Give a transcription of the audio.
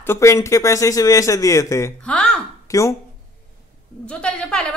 तो पेंट के पैसे इस वजह से दिए थे? हाँ। क्यों? जो तेरे पहले।